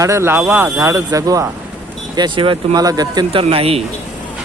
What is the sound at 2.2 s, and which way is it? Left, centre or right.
Speech, right.